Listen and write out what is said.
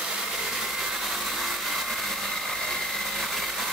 (no speech)